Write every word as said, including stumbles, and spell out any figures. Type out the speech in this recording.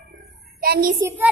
Dan di situ.